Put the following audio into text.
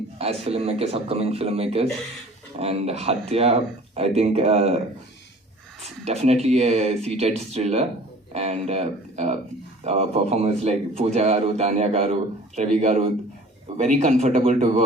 As filmmakers, upcoming filmmakers. And Hatya, I think it's definitely a seated thriller. And performers like Pooja Garu, Tanya Garu, Ravi Garu, very comfortable to